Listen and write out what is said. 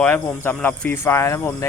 ผมสำหรับ Free Fire นะผมใน